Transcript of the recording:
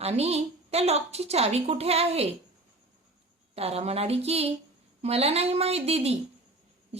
आणि त्या लॉकची चावी कुठे आहे? तारा म्हणाली की, मला नाही माहीत दीदी.